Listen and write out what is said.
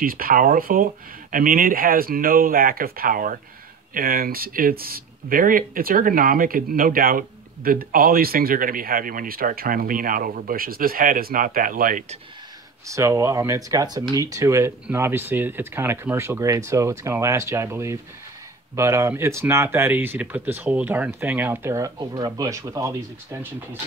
She's powerful. I mean, it has no lack of power, and it's ergonomic, and no doubt that all these things are going to be heavy when you start trying to lean out over bushes. This head is not that light. So it's got some meat to it, and obviously it's kind of commercial grade, so it's going to last you, I believe. But it's not that easy to put this whole darn thing out there over a bush with all these extension pieces.